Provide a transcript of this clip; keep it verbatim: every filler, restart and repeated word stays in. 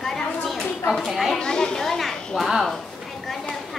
Got a milk. Okay. I got a donut. Wow. I got a.